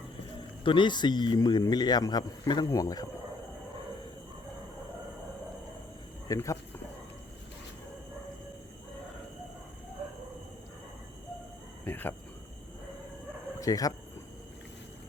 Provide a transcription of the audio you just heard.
ตัวนี้ 40,000 มิลลิแอมป์ครับ ไม่ต้องห่วงเลยครับ เห็นครับ เนี่ยครับ โอเคครับ